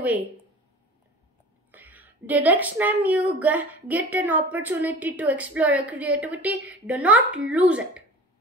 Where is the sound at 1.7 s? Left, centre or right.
Centre.